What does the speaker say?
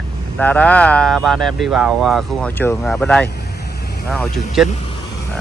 Ra đó ba anh em đi vào khu hội trường bên đây. Đó, hội trường chính.